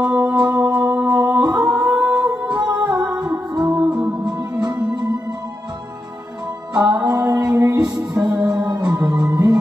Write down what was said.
I wish.